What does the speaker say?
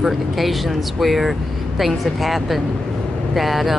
Occasions where things have happened that